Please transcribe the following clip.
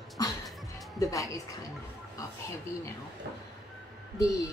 The bag is kind of heavy now. The